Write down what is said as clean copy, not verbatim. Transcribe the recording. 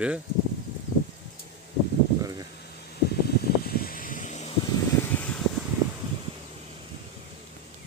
பாருங்க.